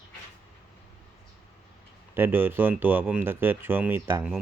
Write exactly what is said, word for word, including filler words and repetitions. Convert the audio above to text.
แต่โดยส่วนตัวผมถ้าเกิดช่วงมีตังค์ผม